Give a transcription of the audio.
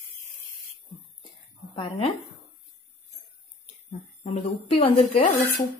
பாருங்க, நம்மளுக்கு உப்பி வந்திருக்கு. நல்லா.